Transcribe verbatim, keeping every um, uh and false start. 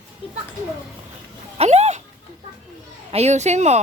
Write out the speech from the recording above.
Ano? Ayusin mo.